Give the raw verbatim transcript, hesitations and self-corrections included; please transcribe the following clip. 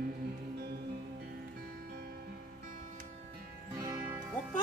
Opo.